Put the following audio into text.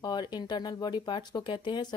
और internal body parts को कहते हैं।